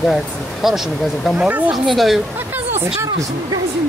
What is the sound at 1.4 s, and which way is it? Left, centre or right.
Speech, right.